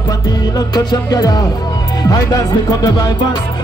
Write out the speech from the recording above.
And deal and touch them get off. Idols become the rivals.